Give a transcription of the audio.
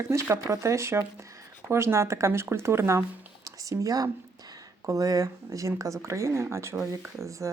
Книжка про те, що кожна така міжкультурна сім'я, коли жінка з України, а чоловік з